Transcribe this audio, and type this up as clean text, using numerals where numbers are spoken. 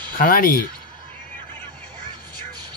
かなり。